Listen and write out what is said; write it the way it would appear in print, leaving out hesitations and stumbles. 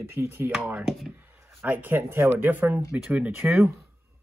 The PTR. I can't tell a difference between the two.